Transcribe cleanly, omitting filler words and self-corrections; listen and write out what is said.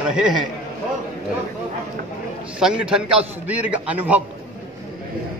रहे हैं। संगठन का सुदीर्घ अनुभव।